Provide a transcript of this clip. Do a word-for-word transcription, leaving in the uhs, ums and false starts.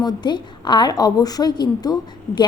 মধ্যে। আর অবশ্যই কিন্তু।